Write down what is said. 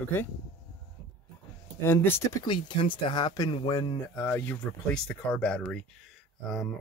Okay. And this typically tends to happen when you've replaced the car battery.